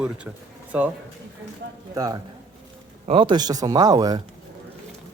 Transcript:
Kurczę. Co? Tak. O, to jeszcze są małe.